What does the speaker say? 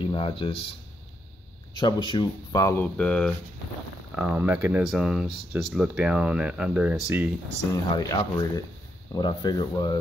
You know, I just troubleshoot, followed the mechanisms, just look down and under and seeing how they operated. What I figured was